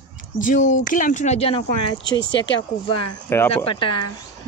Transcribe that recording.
Juu kila mtu najua anakuwa na choice yake ya kuvaa. Unaweza pata.